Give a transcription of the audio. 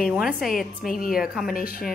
I want to say it's maybe a combination.